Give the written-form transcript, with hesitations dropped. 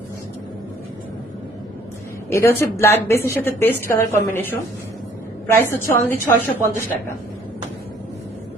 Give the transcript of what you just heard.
এটা হচ্ছে ব্ল্যাক বেসের সাথে paste colour combination. Price হচ্ছে অনলি 650 টাকা।